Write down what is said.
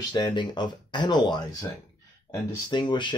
Understanding of analyzing and distinguishing.